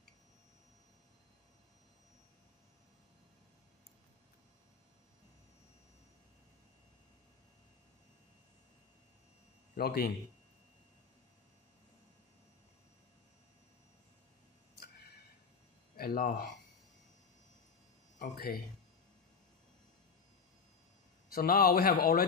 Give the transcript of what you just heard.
Login. Allow. Okay. So now we have already.